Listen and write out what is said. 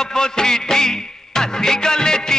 City ଆସିଗଲେ।